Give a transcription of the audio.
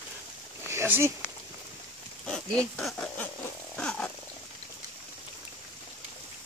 Así. Sige.